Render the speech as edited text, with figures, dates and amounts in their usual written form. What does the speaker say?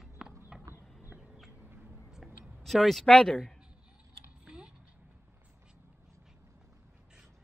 So it's better.